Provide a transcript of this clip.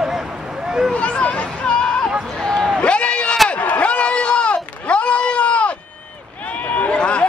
יאללה איראן! יאללה איראן! יאללה איראן!